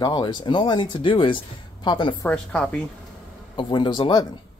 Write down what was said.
And all I need to do is pop in a fresh copy of Windows 11.